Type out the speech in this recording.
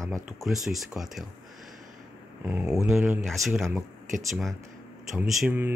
아마 또 그럴 수 있을 것 같아요. 오늘은 야식을 안 먹겠지만 점심.